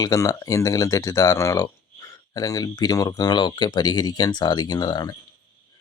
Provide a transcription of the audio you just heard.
നിൽക്കുന്ന എന്തെങ്കിലും തെറ്റിദ്ധാരണകളോ അല്ലെങ്കിൽ പിരിമുറുക്കങ്ങളോ ഒക്കെ പരിഹരിക്കാൻ സാധിക്കുന്നതാണ്.